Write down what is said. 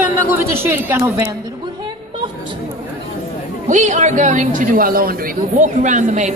Strömmen går vi till kyrkan och vänder och går hemåt. We are going to do our laundry. We walk around the.